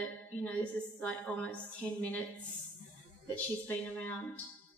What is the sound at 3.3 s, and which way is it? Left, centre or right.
Speech, centre.